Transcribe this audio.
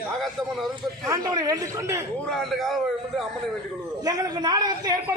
நாகாத்தம்மன் அருள் பெற்று ஆண்டவனை வேண்டிக் கொண்டு 100 ஆண்டு காலம் என்று அம்மனை வேண்டிக் கொள்கிறோம். எங்களுக்கு நாடகத்தை ஏற்பாடு.